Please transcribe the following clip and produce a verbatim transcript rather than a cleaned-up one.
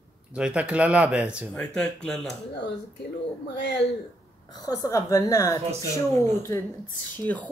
זו הייתה קללה בעצם. הייתה קללה. לא, זה כאילו מראה על חוסר הבנה, טיפשות, שייכות.